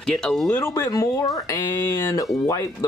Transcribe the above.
Get a little bit more and wipe the